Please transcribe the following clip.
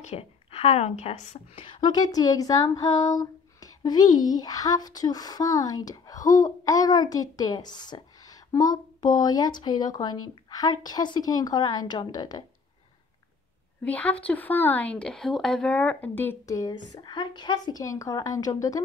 که هر آن کس. Look at the example. We have to find whoever did this. ما باید پیدا کنیم هر کسی که این کار رو انجام داده. We have to find whoever did this. هر کسی که این کار رو انجام داده.